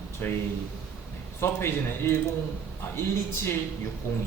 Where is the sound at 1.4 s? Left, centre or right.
Left.